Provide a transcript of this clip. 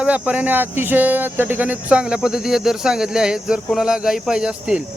व्यापाऱ्याने अतिशय त्या ठिकाणी चांगल्या पद्धतीने दर सांगितले आहेत. जर कोणाला गाई पाहिजे असतील.